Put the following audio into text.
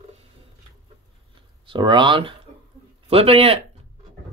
So we're on. Flipping it.